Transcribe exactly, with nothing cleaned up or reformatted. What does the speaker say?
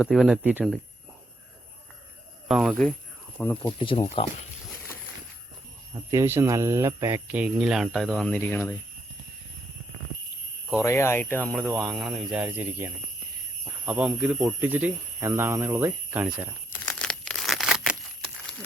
ഇവൻ എത്തിയിട്ടുണ്ട്. അപ്പോൾ നമുക്ക് ഒന്ന് പൊട്ടിച്ച് നോക്കാം. അത്യാവശ്യം നല്ല പാക്കിങ്ങിലാണ് കേട്ടോ ഇത് വന്നിരിക്കണത്. കുറേ ആയിട്ട് നമ്മളിത് വാങ്ങണമെന്ന് വിചാരിച്ചിരിക്കുകയാണ്. അപ്പോൾ നമുക്കിത് പൊട്ടിച്ചിട്ട് എന്താണെന്നുള്ളത് കാണിച്ചു തരാം.